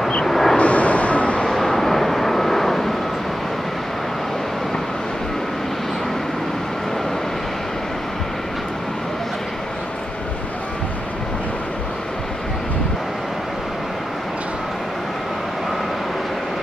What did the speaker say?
(no speech)